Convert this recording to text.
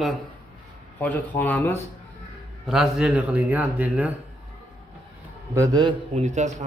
Hojatxonamiz раздельный qilingan, отдельно. BD, unitaz.